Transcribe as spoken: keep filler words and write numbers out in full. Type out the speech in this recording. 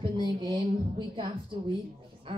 In their game week after week.